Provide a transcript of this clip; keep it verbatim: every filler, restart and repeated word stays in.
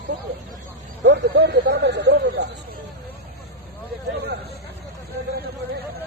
দৌড় দে, দৌড় দে, তাড়াতাড়ি দৌড় দে।